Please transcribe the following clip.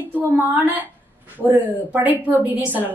தனித்துவமான ஒரு படைப்பு அப்படின்னே சொல்லலாம்.